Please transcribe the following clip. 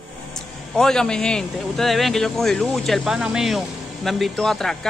Oiga, mi gente, ustedes ven que yo cogí lucha, el pana mío me invitó a atracar.